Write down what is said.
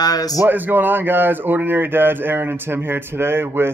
What is going on, guys? Ordinary Dads, Aaron and Tim here today with